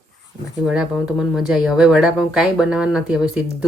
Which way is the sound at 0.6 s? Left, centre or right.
Centre.